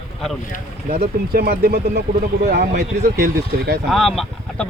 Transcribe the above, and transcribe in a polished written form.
हरवले. दादा, तुमच्या माध्यमातून कुठं ना कुठं हा मैत्रीचा खेळ दिसतोय, काय सांगा? हा, आता.